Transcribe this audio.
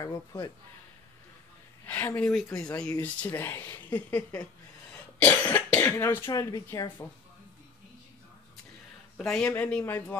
I will put how many weeklies I used today. And I was trying to be careful. But I am ending my vlog.